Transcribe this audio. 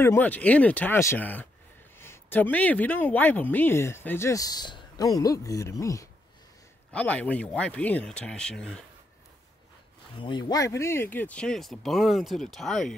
Pretty much any tire shine. To me, if you don't wipe them in, they just don't look good to me. I like when you wipe in a tire shine. And when you wipe it in, it gets a chance to bond to the tire.